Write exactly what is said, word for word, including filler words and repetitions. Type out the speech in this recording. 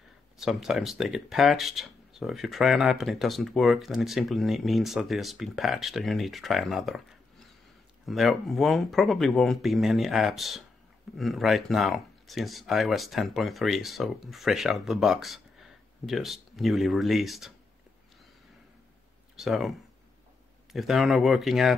Sometimes they get patched. So if you try an app and it doesn't work, then it simply means that it has been patched and you need to try another. And there won't, probably won't be many apps right now, since i O S ten point three is so fresh out of the box, just newly released. So if there are no working apps,